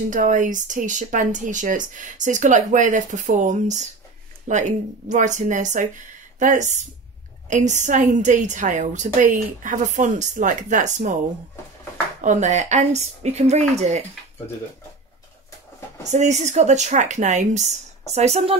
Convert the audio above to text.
Merchandise, t-shirt, band t-shirts. So it's got like where they've performed, like in right in there. So that's insane detail to have a font like that small on there, and you can read it. I did it. So this has got the track names. So sometimes.